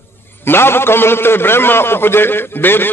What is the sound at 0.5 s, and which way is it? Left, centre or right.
A man's voice, left.